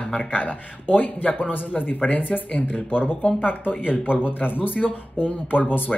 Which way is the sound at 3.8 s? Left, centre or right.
Left.